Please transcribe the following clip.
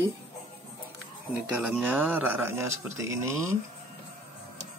Ini dalamnya rak-raknya seperti ini.